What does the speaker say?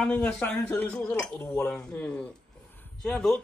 那个山上榛树是老多了。嗯，现在都。